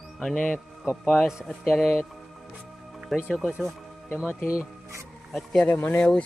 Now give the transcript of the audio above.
અને કપાસ અત્યારે જોઈ શકો છો, તેમાંથી અત્યારે મને એવું.